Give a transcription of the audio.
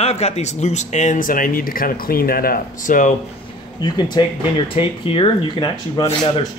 I've got these loose ends and I need to kind of clean that up. So you can take, again, your tape here, and you can actually run another